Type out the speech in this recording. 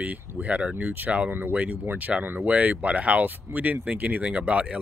We had our new child on the way, newborn child on the way, bought a house. We didn't think anything about